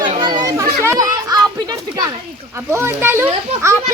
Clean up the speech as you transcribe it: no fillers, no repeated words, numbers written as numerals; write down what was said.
പക്ഷേ ആപ്പിന്റെ അടുത്തേക്കാണ്. അപ്പൊ എന്തായാലും.